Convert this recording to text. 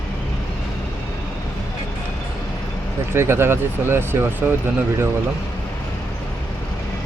ফ্যাক্টরির কাছাকাছি চলে আসছি অবশ্য, ওর জন্য ভিডিও করলাম।